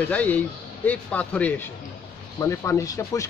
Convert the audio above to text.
যায় এই পাথরে এসে, মানে পানিটা পরিষ্কার।